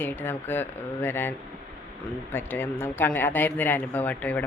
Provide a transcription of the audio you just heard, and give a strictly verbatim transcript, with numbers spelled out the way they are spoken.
ആയിട്ട് നമുക്ക് വരാൻ പറ്റും. നമുക്ക് അങ്ങനെ അതായിരുന്നൊരു അനുഭവം കേട്ടോ ഇവിടെ.